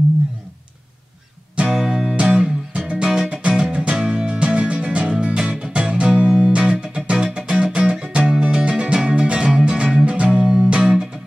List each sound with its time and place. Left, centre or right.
1.6 s music: centre